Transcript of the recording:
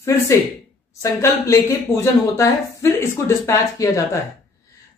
फिर से संकल्प लेके पूजन होता है, फिर इसको डिस्पैच किया जाता है।